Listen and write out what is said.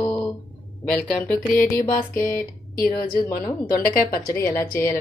Welcome to creative basket. ఈరోజు మనం దొండకాయ పచ్చడి ఎలా చేయాలి.